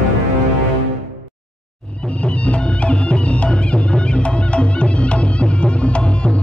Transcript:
(no speech)